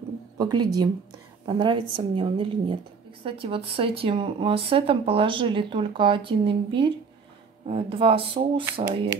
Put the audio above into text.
Поглядим, понравится мне он или нет. И, кстати, вот с этим сетом положили только один имбирь, два соуса и